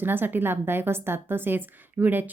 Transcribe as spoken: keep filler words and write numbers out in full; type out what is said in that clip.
पचनासाठी लाभदायक असतात. तसेच विड्याची.